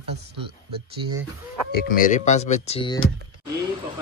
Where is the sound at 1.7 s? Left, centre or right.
Left.